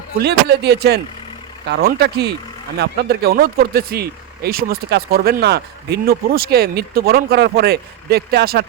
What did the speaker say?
খুলিয়ে ফেলে দিয়েছেন। কারণটা কি? আমি আপনাদেরকে অনুরোধ করতেছি, এই সমস্ত কাজ করবেন না। ভিন্ন পুরুষকে মৃত্যুবরণ করার পরে দেখতে আসা।